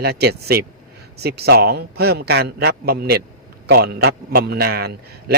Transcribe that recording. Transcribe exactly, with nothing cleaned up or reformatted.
ละเจ็ดสิบ สิบสอง เพิ่มการรับบำเหน็จก่อนรับบำนาญและ